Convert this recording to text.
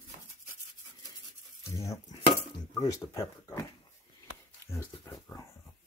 Yep. Where's the pepper go? There's the pepper.